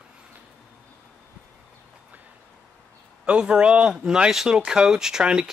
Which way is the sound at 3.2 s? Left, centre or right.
Centre.